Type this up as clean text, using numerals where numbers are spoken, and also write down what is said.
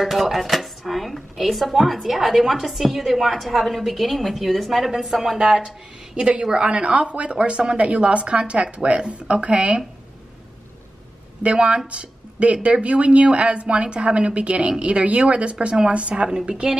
Virgo at this time? Ace of Wands. Yeah, they want to see you. They want to have a new beginning with you. This might have been someone that either you were on and off with or someone that you lost contact with, okay? They're viewing you as wanting to have a new beginning. Either you or this person wants to have a new beginning.